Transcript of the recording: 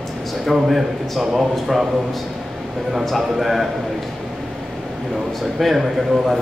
It's like, oh man, we can solve all these problems. And then on top of that, like, you know, it's like, man, like I know a lot of